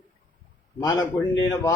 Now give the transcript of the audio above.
మనకుండిన.